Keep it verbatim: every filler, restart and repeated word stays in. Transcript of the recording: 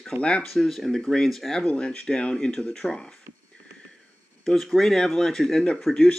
Collapses and the grains avalanche down into the trough. Those grain avalanches end up producing